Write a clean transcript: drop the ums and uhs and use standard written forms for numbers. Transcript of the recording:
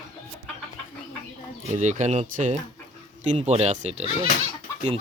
এই যে এখানে হচ্ছে 3 পরে আছে এটা, 3।